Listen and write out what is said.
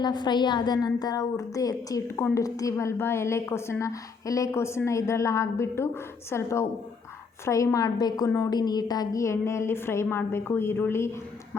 ಎಲ್ಲ ಫ್ರೈ ಆದ ನಂತರ ಹುರಿದು ಎತ್ತಿ ಇಟ್ಕೊಂಡಿರ್ತೀವಲ್ವ ಎಲೆಕೋಸನ್ನು ಇದ್ರಲ್ಲಿ ಹಾಕಿಬಿಟ್ಟು ಸ್ವಲ್ಪ ಫ್ರೈ ಮಾಡಬೇಕು. ನೋಡಿ, ನೀಟಾಗಿ ಎಣ್ಣೆಯಲ್ಲಿ ಫ್ರೈ ಮಾಡಬೇಕು ಈರುಳ್ಳಿ.